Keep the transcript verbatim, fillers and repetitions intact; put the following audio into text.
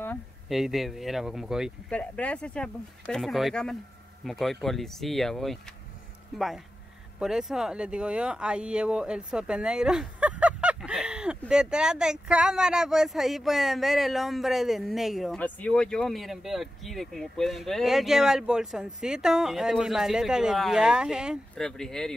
Ey, de veras, como que hoy. Espérese, Chapo. Como que hoy, como que hoy policía voy. Vaya. Por eso les digo yo, ahí llevo el sope negro. Detrás de cámara, pues ahí pueden ver el hombre de negro. Así voy yo, miren, ve aquí, de como pueden ver. miren. Él Lleva el bolsoncito, este mi maleta de va, viaje. Este, refrigerio.